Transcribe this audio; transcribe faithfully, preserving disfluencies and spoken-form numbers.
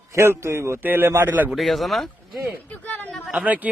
খেলতে হইব, তেলে মাটি লাগবো, ঠিক আছে না? আপনার কি?